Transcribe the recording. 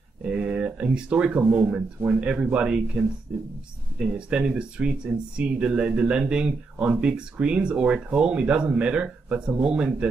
An historical moment when everybody can stand in the streets and see the landing on big screens or at home, it doesn't matter, but it's a moment.